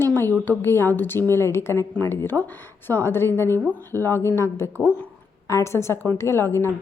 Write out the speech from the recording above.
ನಿಮ್ಮ ಯೂಟ್ಯೂಬ್ಗೆ ಯಾವುದು Gmail ID connect ಮಾಡಿದ್ದೀರೋ, so ಅದರಿಂದ ನೀವು ಲಾಗಿನ್ ಆಗಬೇಕು, ಆ್ಯಡ್ಸೆನ್ಸ್ ಅಕೌಂಟ್ಗೆ ಲಾಗಿನ್ ಆಗಬೇಕು.